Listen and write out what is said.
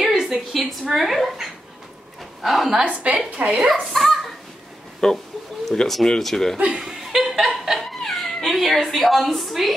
Here is the kids' room. Oh, nice bed, Caius. Oh, we got some nudity there. In here is the ensuite.